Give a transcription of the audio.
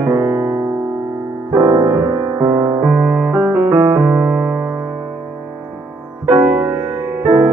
(no speech)